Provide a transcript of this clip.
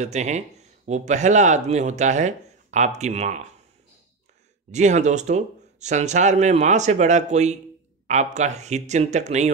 देते हैं, वो पहला आदमी होता है आपकी माँ। जी हाँ दोस्तों, संसार में माँ से बड़ा कोई आपका हित चिंतक नहीं।